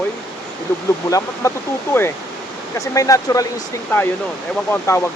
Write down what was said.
Ilublob mo lang, matututo eh. Kasi may natural instinct tayo noon. Ewan ko ang tawag.